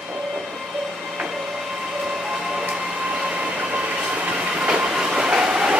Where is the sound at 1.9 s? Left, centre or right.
Centre.